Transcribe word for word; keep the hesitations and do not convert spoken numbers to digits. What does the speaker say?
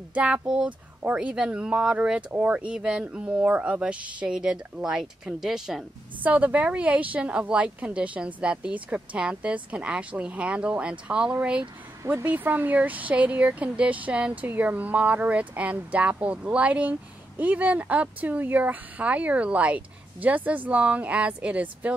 Dappled, or even moderate, or even more of a shaded light condition. So the variation of light conditions that these Cryptanthus can actually handle and tolerate would be from your shadier condition to your moderate and dappled lighting, even up to your higher light, just as long as it is